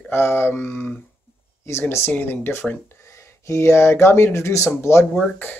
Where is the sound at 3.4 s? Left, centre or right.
Left.